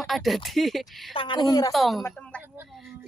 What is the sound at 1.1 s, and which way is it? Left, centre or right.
Speech, left.